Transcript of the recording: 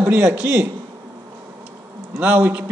Abrir aqui na Wikipedia.